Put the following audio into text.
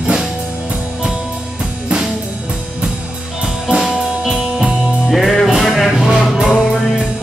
Yeah, when that bus rolling.